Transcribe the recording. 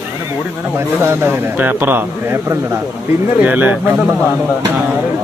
പേപ്പറാ? പേപ്പറല്ലടാ. പിന്നെ.